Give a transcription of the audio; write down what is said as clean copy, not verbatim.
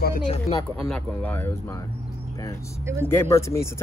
I'm not gonna lie, it was my parents who gave birth to me. So.